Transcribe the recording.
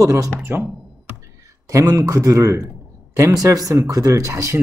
들어갈 수 없죠. them은 그들을, themselves는 그들 자신.